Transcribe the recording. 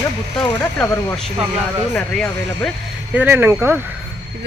புத்தாவோட flower wash இல்லைங்களா? அதுவும் நிறைய அவைலபிள். இதில் என்னங்கக்கா? இது.